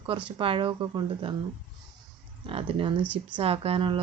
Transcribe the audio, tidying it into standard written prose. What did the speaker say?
കുറച്ച് പഴമൊക്കെ കൊണ്ട് തന്നു. അതിനെ ഒന്ന് ചിപ്സ് ആക്കാനുള്ള.